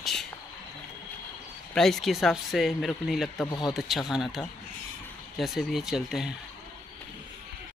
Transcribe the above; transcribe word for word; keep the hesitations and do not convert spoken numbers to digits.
Price के हिसाब से मेरे को नहीं लगता बहुत अच्छा खाना था। जैसे भी ये चलते हैं।